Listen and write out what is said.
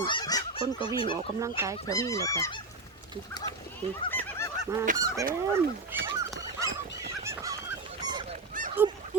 คนก็วิ่งออกกำลังกายแถวนี้แหละค่ะ มาเต็ม